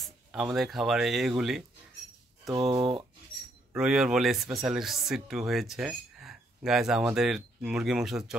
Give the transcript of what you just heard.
আমাদের খাবারে এগুলি তো রবিবার বলে স্পেশাল একটু হয়েছে। গাইস, আমাদের মুরগি মাংস।